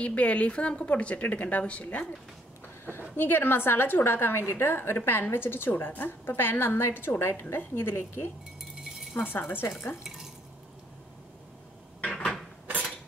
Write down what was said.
ഈ bay leaf നമുക്ക് പൊടിച്ചിട്ട് എടുക്കേണ്ട ആവശ്യമില്ല. ഇനി ഗരം മസാല ചൂടാക്കാൻ വേണ്ടിയിട്ട് ഒരു പാൻ വെച്ചിട്ട് ചൂടാക്കാം. അപ്പോൾ പാൻ നന്നായിട്ട് ചൂടായിട്ടുണ്ട്. ഇനി ഇതിലേക്ക് മസാല ചേർക്കാം.